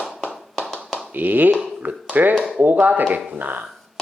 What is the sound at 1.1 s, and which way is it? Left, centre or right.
Speech, right.